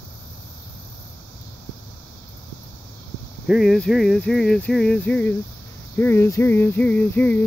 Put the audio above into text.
Here he is, here he is, here he is, here he is, here he is. Here he is, here he is, here he is, here he is.